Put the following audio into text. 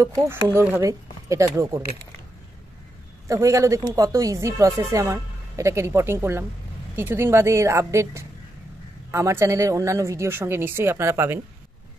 খুব সুন্দরভাবে এটা গ্রো করবে। তো হয়ে গেল, দেখুন কত ইজি প্রসেসে আমার এটাকে রিপোর্টিং করলাম। কিছুদিন বাদে এর আপডেট আমার চ্যানেলের অন্যান্য ভিডিওর সঙ্গে নিশ্চয়ই আপনারা পাবেন।